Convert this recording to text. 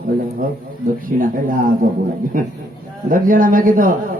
એટલે દક્ષિણા. એટલે આ તો બોલાય ગયું. દક્ષિણા મેં કીધું.